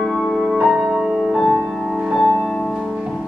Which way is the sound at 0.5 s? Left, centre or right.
Right.